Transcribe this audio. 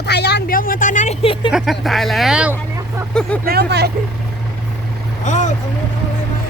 ถ่ายยังเดี๋ยวเหมือนตอนนั้นอีก ตายแล้ว เร็วไป เอาทางโน้นเอาอะไรมา